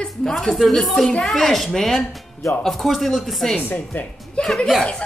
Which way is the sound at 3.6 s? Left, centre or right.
Left.